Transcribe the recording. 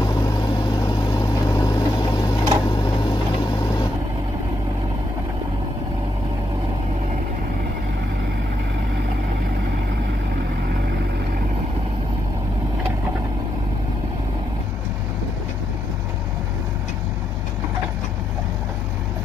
(no speech)